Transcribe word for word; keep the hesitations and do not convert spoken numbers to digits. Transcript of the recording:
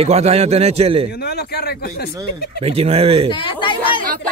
¿Y cuántos años tenés, Chele? Uno de los que reconoce. veintinueve. veintinueve.